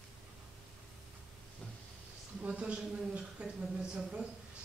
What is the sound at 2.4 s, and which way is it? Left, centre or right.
Speech, right.